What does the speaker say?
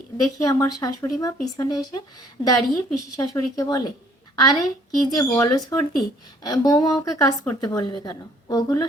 দেখি আমার শাশুড়ি মা পিছনে এসে দাঁড়িয়ে পিসি শাশুড়িকে বলে, আরে কি যে বলো সর্দি, বৌমা ওকে কাজ করতে বলবে কেন? ওগুলো